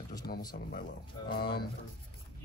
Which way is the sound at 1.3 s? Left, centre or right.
Left.